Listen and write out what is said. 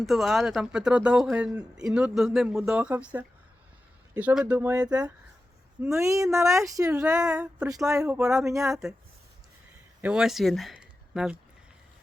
Ремонтували, там Петро довго і нудно з ним мудохався. І що ви думаєте? Ну і нарешті вже прийшла його пора міняти. І ось він, наш.